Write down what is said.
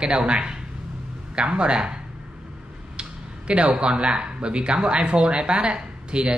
Cái đầu này cắm vào đàn, cái đầu còn lại bởi vì cắm vào iPhone, iPad ấy thì